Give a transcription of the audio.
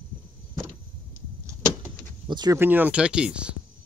What's your opinion on turkeys?